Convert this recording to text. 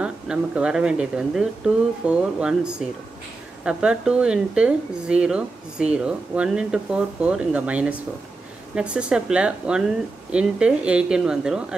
நமக்கு வர வேண்டியது வந்து 2410. அப்போ 2 into 0 0, 1 into 4 4, இங்கே -4. நெக்ஸ்ட் ஸ்டெப்பில் 1 இன்ட்டு 18 வந்துடும்.